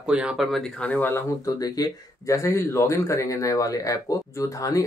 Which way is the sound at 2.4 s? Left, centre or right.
Left.